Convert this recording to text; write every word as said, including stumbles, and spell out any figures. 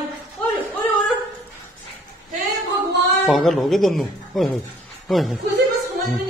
और और और हे भगवान, पागल हो गए दोनों। ओए होए ओए होए। खुशी में समझ में।